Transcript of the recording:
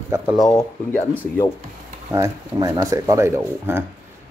Catalog hướng dẫn sử dụng. Đây, trong này nó sẽ có đầy đủ ha.